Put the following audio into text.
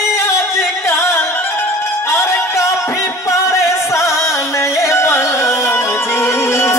आजकल और काफी परेशान ये बलम जी।